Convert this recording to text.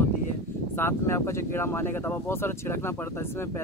होती है, साथ में आपका जो कीड़ा मारने का दवा बहुत सारा छिड़कना पड़ता है, इसमें।